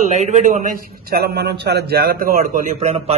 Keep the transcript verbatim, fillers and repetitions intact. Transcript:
Light weight ఉన్నాయి, చాలా మనం చాలా జాగ్రత్తగా వాడుకోవాలి. ఎప్పుడైనా.